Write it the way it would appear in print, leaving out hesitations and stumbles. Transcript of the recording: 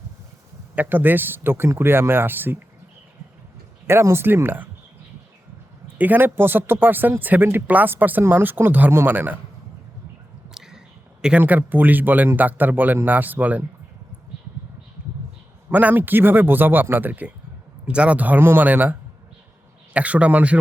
একটা দেশ দক্ষিণ কোরিয়া আমি আসছি, এরা মুসলিম না। এখানে 75%, 70+% মানুষ কোনো ধর্ম মানে না। এখানকার পুলিশ বলেন, ডাক্তার বলেন, নার্স বলেন, মানে আমি কিভাবে বোঝাবো আপনাদেরকে, যারা ধর্ম মানে না, 100টা মানুষের।